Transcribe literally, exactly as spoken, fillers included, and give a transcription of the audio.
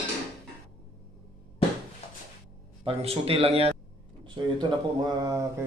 Pang-saute lang yan. So ito na po mga.